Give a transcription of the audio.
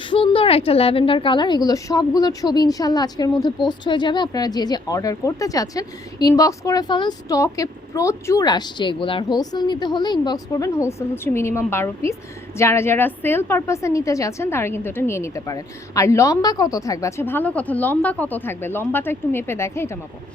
সুন্দর একটা lavender colour. এগুলো সবগুলোর ছবি ইনশাল্লাহ আজকের মধ্যে পোস্ট হয়ে যাবে। আপনারা যে যে অর্ডার করতে চাচ্ছেন ইনবক্স করে ফেলেন, স্টকে প্রচুর আসছে এগুলো। আর হোলসেল নিতে হলে ইনবক্স করবেন, হোলসেল হচ্ছে মিনিমাম 12 পিস। যারা যারা সেল পারপাসে নিতে চাচ্ছেন তারা কিন্তু এটা নিয়ে নিতে পারেন। আর লম্বা কত থাকবে? আচ্ছা ভালো কথা, লম্বা কত থাকবে? লম্বাটা একটু মেপে দেখে, এটা মাপো।